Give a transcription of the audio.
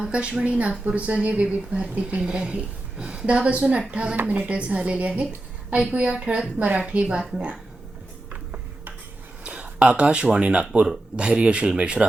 आकाशवाणी नागपूरचं हे विविध भारती केंद्र आहे. 10 वाजून 58 मिनिटं झालेली आहेत. ऐकूया ठळक मराठी बातम्या. आकाशवाणी नागपूर, धैर्यशील मिश्रा.